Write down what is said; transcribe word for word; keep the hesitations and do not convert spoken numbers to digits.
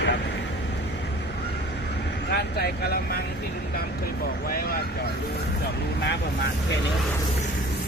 ครับ การใส่กะละมังที่ลุงดำเคยบอกไว้ว่าเจาะรูเจาะรูน้ำประมาณแค่นี้